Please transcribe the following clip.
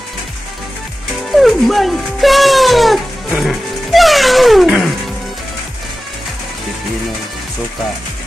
Oh my God! Wow! Pipino, suka.